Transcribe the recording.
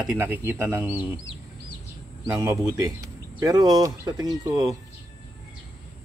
Natin nakikita ng mabuti. Pero sa tingin ko,